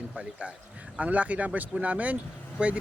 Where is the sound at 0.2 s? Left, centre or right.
Centre.